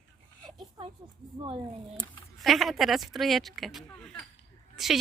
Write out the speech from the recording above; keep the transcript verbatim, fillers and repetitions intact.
I w końcu wolne miejsce. Haha, teraz w trójeczkę.